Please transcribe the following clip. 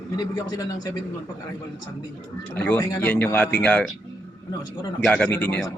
Binibigyan ko sila ng 7 in 1 pag arrival Sunday. Ayun, yan yung ating Ano, siguro gagamitin ngayon.